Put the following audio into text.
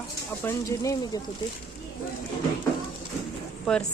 आपण जे नेहमी घेतो ते पर्स.